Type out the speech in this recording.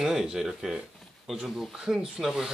이제 이렇게 어느 정도 큰 수납을.